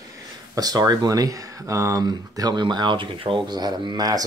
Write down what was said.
A Starry Blenny to help me with my algae control because I had a massive